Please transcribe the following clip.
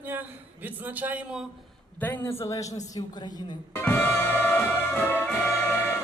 Відзначаємо День Незалежності України.